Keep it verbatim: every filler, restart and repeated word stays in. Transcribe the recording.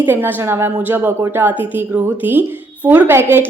તેમના જણાવ્યા મુજબ, અકોટા અતિથિ ગૃહથી ફૂડ પેકેટ.